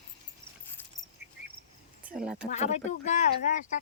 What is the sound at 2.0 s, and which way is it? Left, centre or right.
Speech, centre.